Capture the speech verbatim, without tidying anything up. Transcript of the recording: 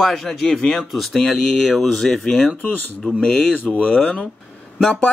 Página de eventos, tem ali os eventos do mês, do ano. Na página